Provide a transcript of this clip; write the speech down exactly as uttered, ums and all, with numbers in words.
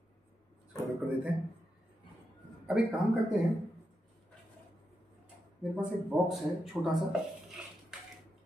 इसको अलग कर देते हैं। अब एक काम करते हैं, मेरे पास एक बॉक्स है छोटा सा।